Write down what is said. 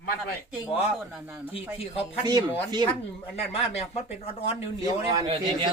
มัดไว้ จริงต้นอันนั้นมัน ที่เขาพัน ฟิล์ม หมอน ฟิล์ม พันอันนั้นมาแม่มันเป็นอ่อนๆเหนียวๆเนี่ย ฟิล์มอ่อน เออ ฟิล์ม